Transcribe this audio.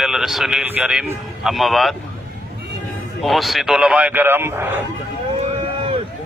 রসুলিল করিম, আম্মাবাদ। উপস্থিত ওলামায়ে কেরাম।